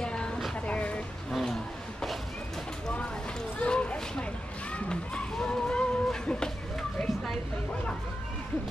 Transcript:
Sir. Oh. 1, 2, 3, smile. First time.